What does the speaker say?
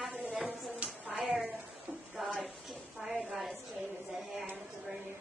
Happened, and then some fire goddess came and said, "Hey, I want to burn your